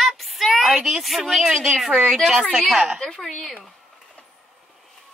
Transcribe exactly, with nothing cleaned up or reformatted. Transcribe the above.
Up, sir. Are these for me or are they for They're Jessica? For you. They're for you.